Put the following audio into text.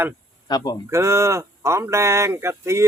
ครับผม คือหอมแดงกระเที